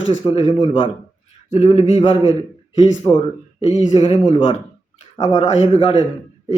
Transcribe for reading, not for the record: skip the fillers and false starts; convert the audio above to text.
To school, এটি মূল verb. যদি বলি বি ভার্বের, he is poor, এই ইজ এখানে মূল ভার্ব। আবার I have a garden. এই।